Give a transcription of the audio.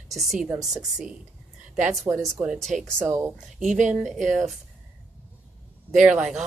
to see them succeed. That's what it's going to take. So even if they're like, oh,